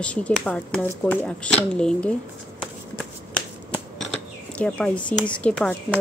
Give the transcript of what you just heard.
राशि के पार्टनर कोई एक्शन लेंगे? क्या पाइसीज के पार्टनर?